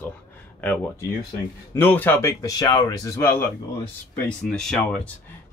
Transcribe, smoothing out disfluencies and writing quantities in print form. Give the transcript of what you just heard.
What do you think? Note how big the shower is as well. Look, all the space in the shower. It's